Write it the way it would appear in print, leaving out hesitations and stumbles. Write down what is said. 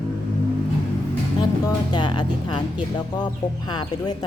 ท่านก็จะอธิษฐานจิตแล้วก็พกพาไปด้วยต